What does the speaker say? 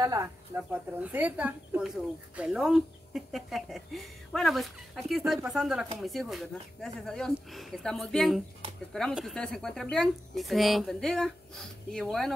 La patroncita con su pelón. Bueno, pues aquí estoy pasándola con mis hijos, ¿verdad? Gracias a Dios, estamos bien. Esperamos que ustedes se encuentren bien y que Dios los bendiga. Y bueno.